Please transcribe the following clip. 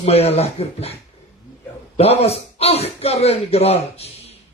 My 'n lekker plek. Daar was 8 karre in die garage.